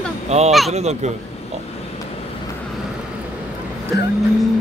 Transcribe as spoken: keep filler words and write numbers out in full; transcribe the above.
어, 슬램덩크. 어.